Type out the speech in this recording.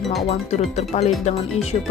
Mak Wan turut terpalit dengan isu.